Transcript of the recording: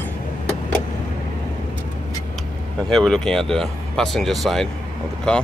And here we're looking at the passenger side of the car.